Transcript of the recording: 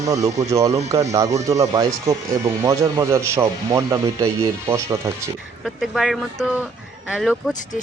লোকজ অলংকার, নাগরদোলা, বায়োস্কোপ এবং মজার মজার সব মন্ডা মিঠাইয়ের পসরা থাকছে। প্রত্যেকবারের মতো লোকজ যে।